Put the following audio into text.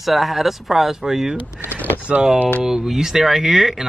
Said I had a surprise for you. So you stay right here and